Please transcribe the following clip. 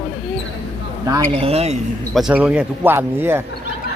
ได้เลย ประชาชนแข่งทุกวันนี้